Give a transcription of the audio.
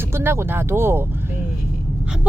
끝나고 나도 네. 한